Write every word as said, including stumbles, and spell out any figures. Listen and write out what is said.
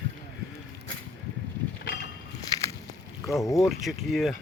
Кагорчик є.